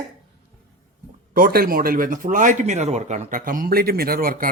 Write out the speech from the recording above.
Total model വരുന്ന ഫുള്ളായിട്ട് mirror വർക്കാണ് കേട്ടോ. കംപ്ലീറ്റ് മിറർ വർക്കാണ്.